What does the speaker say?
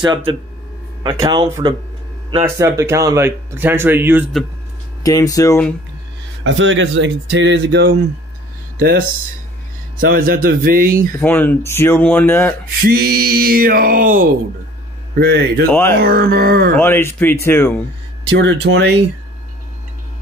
Up the account for the, not set up the account, like potentially use the game soon. I feel like it's like 2 days ago. This. So is that the V? The one Shield one that? Shield! Right, just armor! A lot of HP too. 220.